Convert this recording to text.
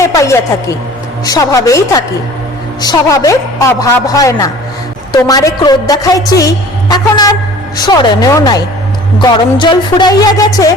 পাইয়া থাকি, স্বভাবেই থাকি, স্বভাবের অভাব হয় না। তোমারে ক্রোধ দেখাইছি এখন আর স্মরণেও নাই। গরম জল ফুরাইয়া গেছে।